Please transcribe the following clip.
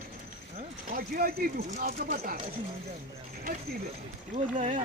آز چھُ أتی بِہُن، آز کَپٲرۍ تَرٕ؟ أتی بِہُن۔